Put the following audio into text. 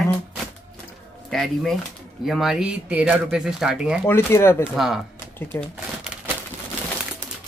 Teddy में ये हमारी 13 रुपये से स्टार्टिंग है। ओनली 13 रुपये से? हाँ। ठीक है।